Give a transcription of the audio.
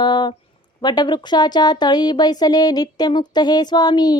वटवृक्षाच्या तळी बैसले नित्यमुक्त हे स्वामी.